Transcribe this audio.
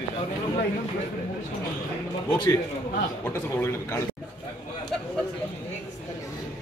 ಮೋಕ್ಷಿ ಹೊಟ್ಟೆ ಸ್ವಲ್ಪ ಒಳಗಡೆ ಕಾಣುತ್ತೆ.